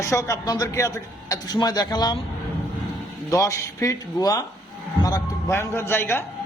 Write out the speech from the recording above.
দর্শক, আপনাদেরকে এত সময় দেখালাম 10 ফিট গুহা, মারাত্মক ভয়ঙ্কর জায়গা।